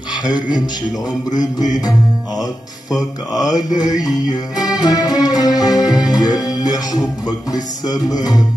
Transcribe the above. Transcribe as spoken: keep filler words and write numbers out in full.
حرمش العمر من عطفك عليا، ياللي حبك من السما.